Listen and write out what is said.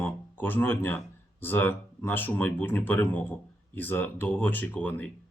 Кожного дня за нашу майбутню перемогу і за довгоочікуваний.